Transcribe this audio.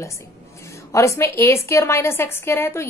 Plus a, और इसमें a square minus x square है तो।